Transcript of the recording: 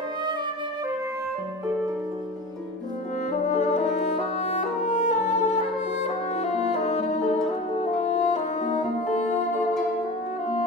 (no speech)